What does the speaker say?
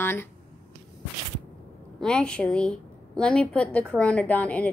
Actually, let me put the Coronodon in